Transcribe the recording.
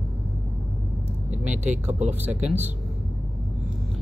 It may take a couple of seconds.